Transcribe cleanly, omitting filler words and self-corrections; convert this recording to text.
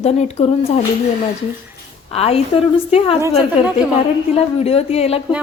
नीट करून झालेली आहे माझी. आई तर नुसती हात वर करते, कारण तिला व्हिडिओत यायला खूप.